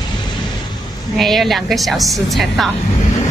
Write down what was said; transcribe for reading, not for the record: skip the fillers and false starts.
还有2个小时才到。